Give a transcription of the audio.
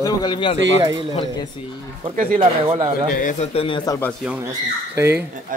Sí, ahí le... Porque sí. Porque sí la regó, la verdad. Porque eso tenía salvación, eso. Sí.